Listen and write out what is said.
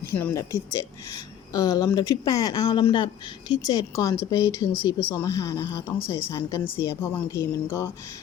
ลำดับที่7ลำดับที่8เอาลำดับที่ 7 ก่อนจะไปถึงสีผสมอาหารนะคะ ต้องใส่สารกันเสียเพราะบางทีมันก็